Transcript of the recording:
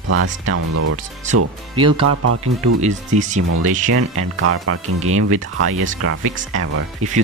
plus downloads. So Real Car Parking 2 is the simulation and car parking game with highest graphics ever. If you